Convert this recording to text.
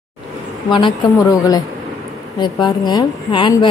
வணக்கம் உறவுகளே, இதை பாருங்கள், ஹேண்ட்பேக்.